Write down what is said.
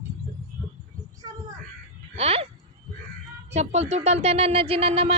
आ? चप्पल तुटल त्या नन्नाची नन्ना.